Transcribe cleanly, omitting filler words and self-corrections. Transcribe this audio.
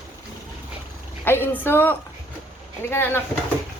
Ay, Inso! Halika na, anak.